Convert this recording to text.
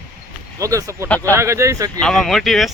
વગર સપોર્ટ કોઈ આગળ જઈ શકીએ. આમાં મોટિવેશન.